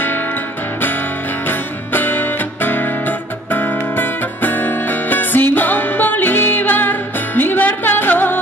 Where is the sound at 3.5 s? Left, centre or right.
Left.